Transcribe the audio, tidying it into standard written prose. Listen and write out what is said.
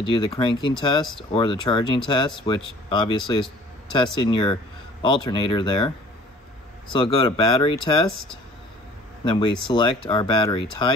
Do the cranking test or the charging test, which obviously is testing your alternator there. So I'll go to battery test, then we select our battery type.